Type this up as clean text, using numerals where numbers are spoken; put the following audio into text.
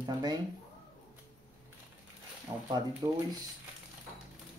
Também. É um par de 2.